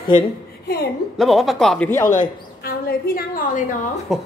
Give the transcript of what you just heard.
เห็น เห็น แล้วบอกว่าประกอบเดี๋ยวพี่เอาเลย เอาเลยพี่นั่งรอเลยน้อง